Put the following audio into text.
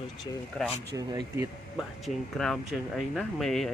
ជើងក្រោមជើងអីទៀតបាទជើងក្រោមជើងអីណាមេ។